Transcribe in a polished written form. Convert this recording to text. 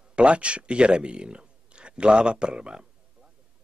Plač Jeremijin. Glava prva.